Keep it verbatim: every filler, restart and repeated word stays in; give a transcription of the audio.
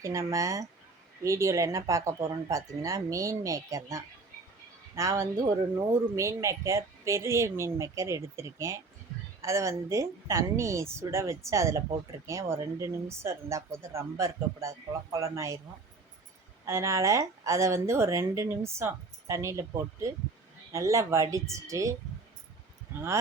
நம்ம வீடியோவில் என்ன பார்க்க போகிறோம்னு பார்த்தீங்கன்னா, மீல் மேக்கர் தான். நான் வந்து ஒரு நூறு மீல் மேக்கர், பெரிய மீல் மேக்கர் எடுத்திருக்கேன். அதை வந்து தண்ணி சுட வச்சு அதில் போட்டிருக்கேன். ஒரு ரெண்டு நிமிஷம் இருந்தால் போதும், ரொம்ப இருக்கக்கூடாது, கொல கொலன்னு ஆயிரும். அதனால் அதை வந்து ஒரு ரெண்டு நிமிஷம் தண்ணியில் போட்டு நல்லா வடிச்சிட்டு.